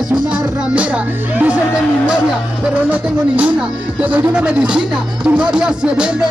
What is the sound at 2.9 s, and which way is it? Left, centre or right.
Music, right.